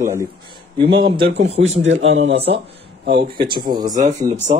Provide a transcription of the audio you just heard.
الله عليكم. اليوم غنبدا لكم خويتم ديال الاناناسه، ها هو كي كتشوفوا غزال في اللبسه.